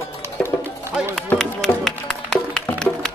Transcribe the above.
すごいすごいすごいすごい。